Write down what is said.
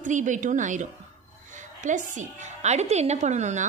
3 by 2ன்னு ஆயிரும், plus C. அடுத்து என்ன பண்ணணும்னா,